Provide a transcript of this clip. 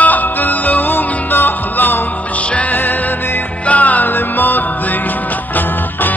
Noch long.